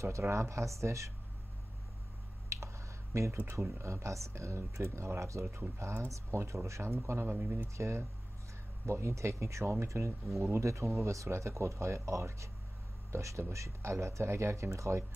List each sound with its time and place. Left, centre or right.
0.0 s speech: right
2.5 s a sound: right
3.7 s speech: right
7.2 s speech: right
7.7 s speech: right